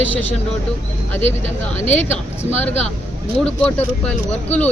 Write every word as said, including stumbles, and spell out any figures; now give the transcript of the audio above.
Station road, అదేవిధంగా అనేక సుమారుగా మూడు కోట్ల రూపాయల వర్కులు.